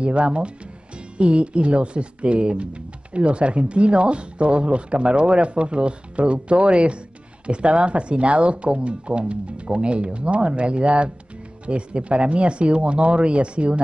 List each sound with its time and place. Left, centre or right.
0.0 s speech: right